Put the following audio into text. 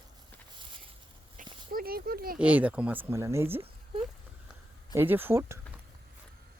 এই দেখো মাস্কমেলন, এই যে ফুট।